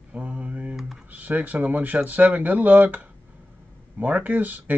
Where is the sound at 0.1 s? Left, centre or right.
Right.